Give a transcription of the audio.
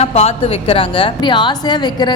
பார்த்து வைக்கிறாங்க. இப்படி ஆசையா வைக்கிற.